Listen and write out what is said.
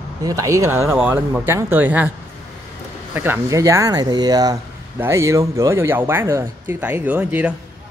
Nhưng tẩy cái là nó bò lên màu trắng tươi ha. Cái làm cái giá này thì để vậy luôn, rửa vô dầu bán được rồi, chứ tẩy rửa chi đâu.